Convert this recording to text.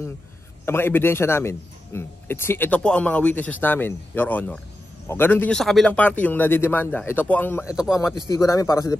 mga ebidensya namin. Ito po ang mga witnesses namin, Your Honor. O, ganun din yung sa kabilang party, yung nadidemanda. Ito po ang mga testigo namin para sa